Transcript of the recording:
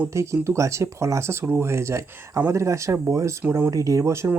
মধ্যেই কিন্তু গাছে ফল আসা শুরু হয়ে যায়। আমাদের গাছটার বয়স মোটামুটি 1.5 বছর।